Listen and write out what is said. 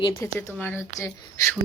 গেঁথেছে তোমার হচ্ছে।